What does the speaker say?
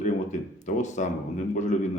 Отримувати того самого не може людина.